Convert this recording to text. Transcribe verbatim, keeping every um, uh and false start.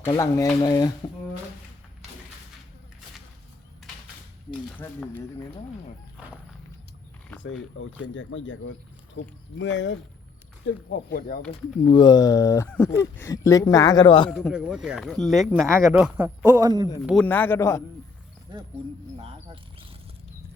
กำลังแน่เลยนะ นี่แค่ดีๆจังเลยเนาะ ใส่เอาเชียงแยกมาแยกเอาทุบเมื่อยแล้ว จนพอปวดเอวไป เมื่อ เล็กหนากระดอ ทุบได้ก็ว่าแตกเนาะ เล็กหนากระดอโอ้อันปูนหนากระดอ เฮ้ยปูนหนาครับ